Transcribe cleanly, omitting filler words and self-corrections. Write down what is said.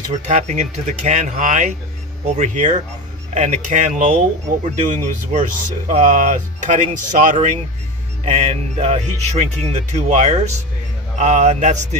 We're tapping into the CAN high over here and the CAN low. What we're doing is we're cutting, soldering, and heat shrinking the two wires. And that's the